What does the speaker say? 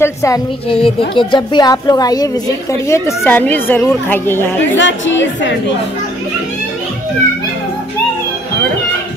Sandwich है ये देखिए, जब भी आप लोग आइए विजिट करिए तो सैंडविच ज़रूर खाइए यहाँ। Pizza cheese sandwich.